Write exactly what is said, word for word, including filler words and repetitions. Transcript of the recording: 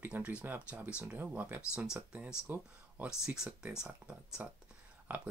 Countries में आप जहाँ भी सुन रहे हो वहाँ पे आप सुन सकते हैं इसको और सीख सकते हैं साथ साथ। आपका।